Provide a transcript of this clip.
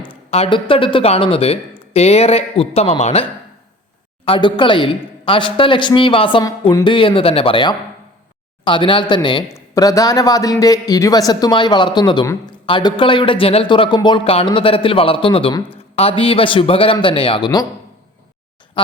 അടുത്തടുത്ത് കാണുന്നത് ഏറെ ഉത്തമമാണ്. അടുക്കളയിൽ അഷ്ടലക്ഷ്മി വാസം ഉണ്ട് എന്ന് തന്നെ പറയാം. അതിനാൽ തന്നെ പ്രധാന വാതിലിന്റെ ഇരുവശത്തുമായി വളർത്തുന്നതും അടുക്കളയുടെ ജനൽ തുറക്കുമ്പോൾ കാണുന്ന തരത്തിൽ വളർത്തുന്നതും അതീവ ശുഭകരം തന്നെയാകുന്നു.